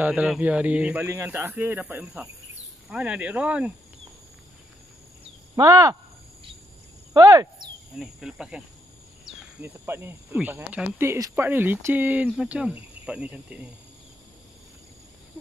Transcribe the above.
Tilapia dia. Ini balingan terakhir dapat yang besar. Mana adik Ron? Ma. Hei. Ni terlepaskan. Ni sepat ni. Ui, cantik sepat ni, licin macam. Sepat ni cantik ni.